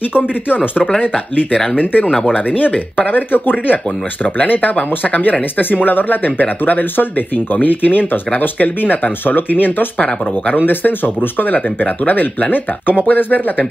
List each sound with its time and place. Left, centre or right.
1.8 s speech: left
9.9 s speech: left
10.6 s speech: left